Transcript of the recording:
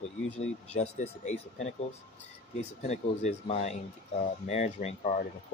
But usually Justice and Ace of Pentacles. The Ace of Pentacles is my marriage ring card, and of